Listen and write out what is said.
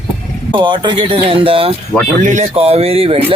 Water ഗേറ്റിന് എന്താ? ഉള്ളിലെ കാവേരി വെള്ള.